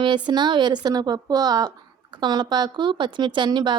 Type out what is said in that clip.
వేసిన వేరుశనగపప్పు, తమలపాకు, పచ్చిమిర్చి అన్నీ బాగా.